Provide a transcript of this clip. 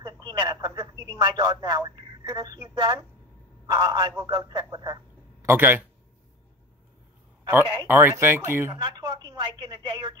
15 minutes. I'm just feeding my dog now. As soon as she's done, I will go check with her. Okay. Okay? All right, thank you. I'm not talking like in a day or